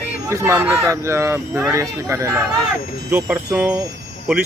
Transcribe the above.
किस मामले पर आप भिवाड़ी एसपी कार्यालय? जो परसों पुलिस।